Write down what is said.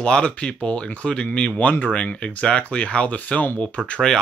A lot of people, including me, wondering exactly how the film will portray